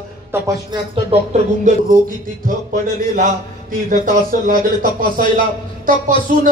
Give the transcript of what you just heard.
तपासण्यात डॉक्टर गुंग, रोगी तिथं पडलेला, 3 तास लागले तपासायला. तपासून.